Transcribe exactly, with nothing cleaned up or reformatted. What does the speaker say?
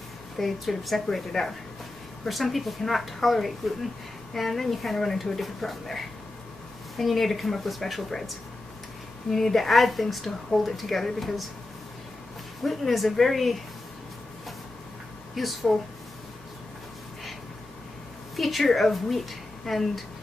They sort of separate it out. Where some people cannot tolerate gluten, and then you kind of run into a different problem there. And you need to come up with special breads. You need to add things to hold it together because gluten is a very useful feature of wheat, and